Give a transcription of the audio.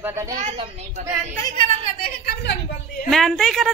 बदले, एकदम नहीं बदले। मेहनत ही करत।